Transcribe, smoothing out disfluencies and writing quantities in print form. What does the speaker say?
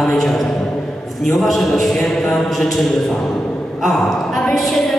Dziadku, w dniu waszego święta życzymy wam A. Abyście